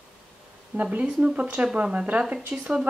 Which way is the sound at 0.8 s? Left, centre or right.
Right.